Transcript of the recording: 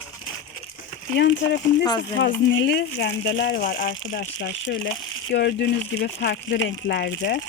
Yan tarafında ise hazneli rendeler var arkadaşlar. Şöyle gördüğünüz gibi farklı renklerde.